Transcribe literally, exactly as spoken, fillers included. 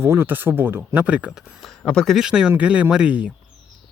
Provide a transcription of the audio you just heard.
Волю та свободу. Наприклад, Апокрифічне Євангеліє Марії.